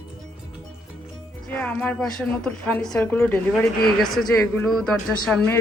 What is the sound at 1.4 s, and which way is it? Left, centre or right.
A woman's voice, centre.